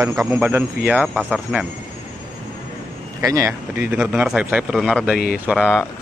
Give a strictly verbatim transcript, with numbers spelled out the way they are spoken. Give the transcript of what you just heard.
Kampung Bandan via Pasar Senen. Kayaknya ya, tadi dengar-dengar sayup-sayup terdengar dari suara.